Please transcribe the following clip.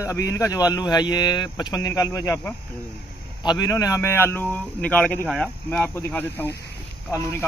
अभी इनका जो आलू है ये 55 दिन का आलू है जी आपका। अभी इन्होंने हमें आलू निकाल के दिखाया, मैं आपको दिखा देता हूँ आलू निकाल।